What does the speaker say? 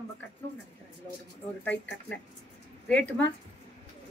நம்ம கட்டணும்னு நினைக்கிறேன். இதில் ஒரு டைப் கட்டினேன். ரேட்டுமா?